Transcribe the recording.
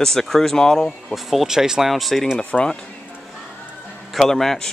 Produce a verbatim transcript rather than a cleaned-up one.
This is a Cruze model with full chaise lounge seating in the front, color matched.